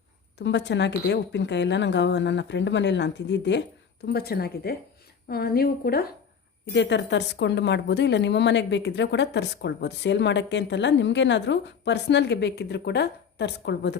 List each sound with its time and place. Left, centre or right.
0.3 s a woman's voice: left